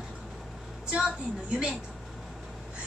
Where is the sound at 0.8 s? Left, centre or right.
Right.